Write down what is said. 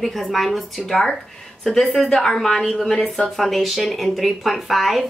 Because mine was too dark. So this is the Armani Luminous Silk Foundation in 3.5.